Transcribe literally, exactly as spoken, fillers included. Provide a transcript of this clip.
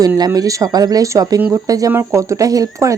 নিলাম। এই যে সকালবেলায় চপিং বোর্ডটা যে আমার কতটা হেল্প করে।